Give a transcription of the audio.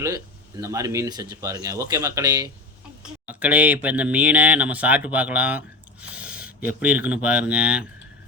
இந்த மாதிரி மீன் செஞ்சு பாருங்கள். ஓகே மக்களே. மக்களே, இப்போ இந்த மீனை நம்ம சாப்பிட்டு பார்க்கலாம், எப்படி இருக்குன்னு பாருங்கள்.